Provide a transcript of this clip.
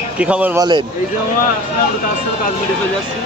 কি খবর বলেন? এই যে মামা আসলাম, একটু কাজ ছিল, কাজ মিটে চলে যাচ্ছি।